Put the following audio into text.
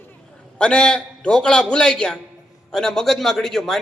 અને ઢોકળા ભૂલાઈ ગયા અને મગજમાં ઘડી ગયો.